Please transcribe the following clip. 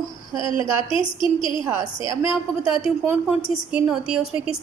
लगाते हैं स्किन के लिहाज से। अब मैं आपको बताती हूँ कौन कौन सी स्किन होती है, उस पर किस।